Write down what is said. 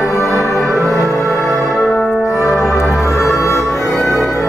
(no speech)